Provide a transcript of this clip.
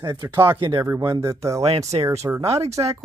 After talking to everyone, that the Lancairs are not exactly